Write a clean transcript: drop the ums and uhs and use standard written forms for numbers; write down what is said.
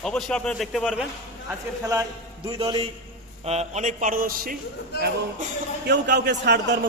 অবশ্যই আপনারা দেখতে পারবেন। আজকের খেলায় দুই দলই অনেক পারদর্শী এবং কেউ কাউকে ছাড় দেওয়ার মতো।